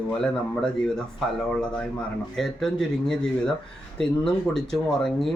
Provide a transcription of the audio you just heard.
അതുപോലെ നമ്മുടെ ജീവിതം ഫലമുള്ളതായി മാറണം. ഏറ്റവും ചുരുങ്ങിയ ജീവിതം തിന്നും കുടിച്ചും ഉറങ്ങി.